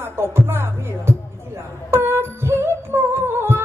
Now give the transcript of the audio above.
ตบหน้าพี่เหรออีที่ลา ปากคิดมัว